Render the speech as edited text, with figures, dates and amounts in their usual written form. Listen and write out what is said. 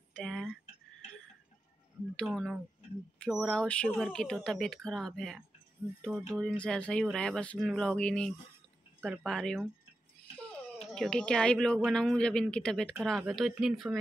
हैं दोनों, फ्लोरा और शुगर की तो तबीयत ख़राब है, तो 2 दिन से ऐसा ही हो रहा है, बस मैं व्लॉग ही नहीं कर पा रही हूँ, क्योंकि क्या ही व्लॉग बनाऊँ जब इनकी तबीयत ख़राब है। तो इतनी इन्फॉर्मेशन।